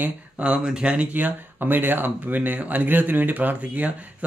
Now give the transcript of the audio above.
ധ്യാനിക്കുക, അമ്മയുടെ പിന്നെ അനുഗ്രഹത്തിന് വേണ്ടി പ്രാർത്ഥിക്കുക.